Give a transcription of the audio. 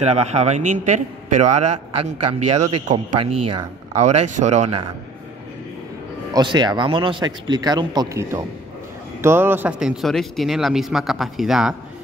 Trabajaba en Inter, pero ahora han cambiado de compañía. Ahora es Orona. O sea, vámonos a explicar un poquito. Todos los ascensores tienen la misma capacidad.